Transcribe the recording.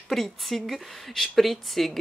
Spritzig, Spritzig.